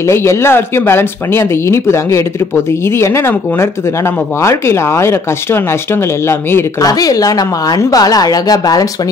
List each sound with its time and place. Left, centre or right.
0.0 s speech: left
6.8 s a woman's voice: left